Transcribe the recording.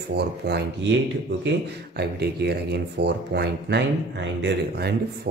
4.8. Okay, I will take here again 4.9 and